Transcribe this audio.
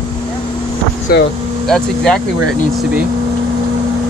Yeah. So that's exactly where it needs to be.